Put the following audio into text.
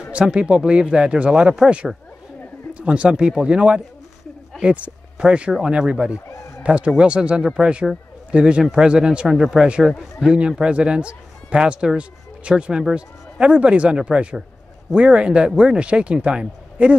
Some people believe that there's a lot of pressure on some people. You know what? It's pressure on everybody. Pastor Wilson's under pressure. Division presidents are under pressure. Union presidents, pastors, church members. Everybody's under pressure. We're in a shaking time. It is.